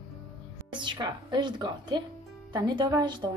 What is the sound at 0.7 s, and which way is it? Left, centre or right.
A woman's voice, centre.